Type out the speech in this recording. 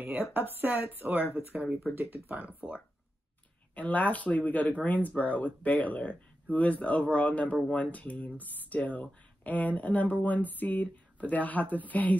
Any upsets or if it's going to be predicted Final Four. And lastly, we go to Greensboro with Baylor, who is the overall number 1 team still and a number 1 seed, but they'll have to face